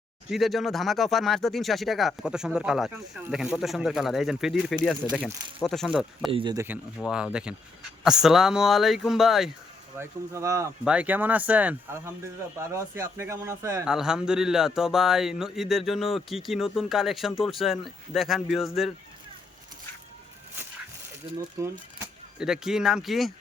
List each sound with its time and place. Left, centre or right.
0.3 s a man's voice: centre
6.3 s speech: centre
7.0 s a man's voice: centre
10.0 s a man's voice: centre
21.6 s speech: centre